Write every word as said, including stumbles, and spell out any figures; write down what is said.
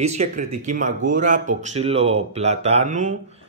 Ίσια κρητική μαγκούρα από ξύλο πλατάνου.